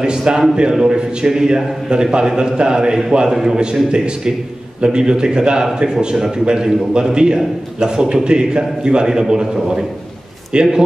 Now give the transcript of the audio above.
Stampe all'oreficeria, dalle pale d'altare ai quadri novecenteschi, la biblioteca d'arte, forse la più bella in Lombardia, la fototeca, i vari laboratori. E ancora